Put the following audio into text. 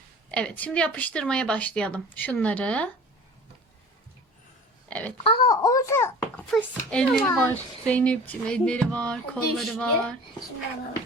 Evet, şimdi yapıştırmaya başlayalım. Şunları. Evet. Aa, orada fıstık Elleri var Zeynep'ciğim, elleri var, kolları Düştü. var. Şimdi alalım.